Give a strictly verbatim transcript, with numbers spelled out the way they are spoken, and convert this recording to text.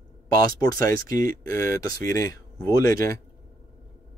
Passport size की तस्वीरें वो ले जाएं।